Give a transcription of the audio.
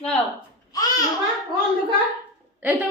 দাও। বাবা, ও অন্ধকার। এই তো।